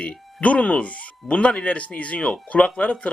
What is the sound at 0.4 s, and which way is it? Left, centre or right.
Speech, left.